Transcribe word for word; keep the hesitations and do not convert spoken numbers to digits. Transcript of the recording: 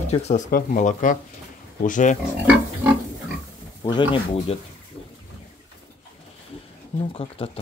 В тех сосках молока уже, уже не будет. Ну, как-то так.